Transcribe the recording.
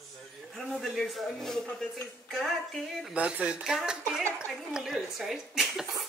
I don't know the lyrics. I only know the part that says, God did. That's it. God did. I don't know lyrics, right?